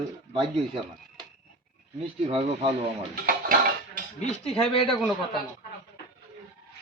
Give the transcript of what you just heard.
ভাগ্য হয়েছে আমার, মিষ্টি ভাগো ভালো আমার। মিষ্টি খাইবে এটা কোনো কথা না।